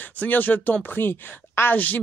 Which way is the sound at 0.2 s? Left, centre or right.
Left.